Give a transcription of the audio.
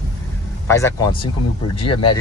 Faz a conta, 5 mil por dia, média.